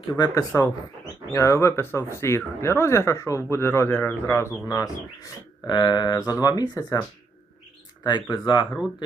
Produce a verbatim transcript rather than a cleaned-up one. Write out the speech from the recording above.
Виписав, е, виписав всіх для розіграшу. Буде розіграш зразу в нас е, за два місяці. Так якби за грудень.